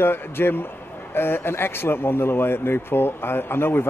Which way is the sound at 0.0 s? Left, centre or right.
Left.